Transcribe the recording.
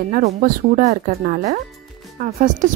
எண்ணெய் ரொம்ப சூடாக இருக்கிறதுனால ஃபஸ்ட்டு.